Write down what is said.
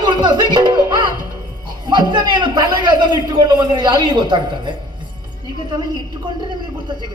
ಗುರುತ ಸಿಕ್ಕಿತು. ಮತ್ತೆ ನೀನು ತಲೆಗೆ ಅದನ್ನು ಇಟ್ಟುಕೊಂಡು ಬಂದ್ರೆ ಯಾರಿಗೆ ಗೊತ್ತಾಗ್ತದೆ? ಈಗ ತಲೆಗೆ ಇಟ್ಟುಕೊಂಡ್ರೆ ನಿಮಗೆ ಗುರ್ತ ಸಿಗುತ್ತೆ.